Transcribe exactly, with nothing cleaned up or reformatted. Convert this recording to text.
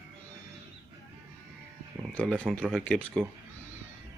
No, telefon trochę kiepsko.